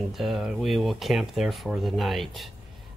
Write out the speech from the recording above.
And we will camp there for the night.